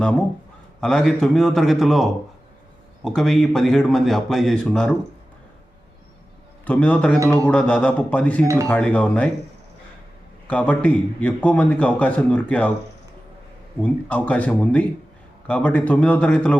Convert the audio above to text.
ఉన్నాము. అలాగే తొమ్మిదవ తరగతిలో 1017 మంది అప్లై చేసి ఉన్నారు. తొమ్మిదవ తరగతిలో కూడా దాదాపు 10 సీట్లు ఖాళీగా ఉన్నాయి. కాబట్టి ఎక్కువ మందికి అవకాశం దొరికే అవకాశం ఉంది. కాబట్టి తొమ్మిదవ తరగతిలో.